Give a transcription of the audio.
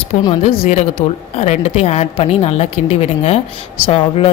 Spoon வந்து ஜீரகத்தூள் ரெண்டுத்தையும் ஆட் பண்ணி நல்லா கிண்டி விடுங்க. ஸோ அவ்வளோ.